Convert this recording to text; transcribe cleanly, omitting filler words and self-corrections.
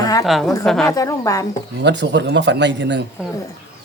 หัส ค่ะวันพฤหัส มาจากโรงพยาบาล วันศุกร์เพิ่นก็มาฝันใหม่อีกทีหนึง เออ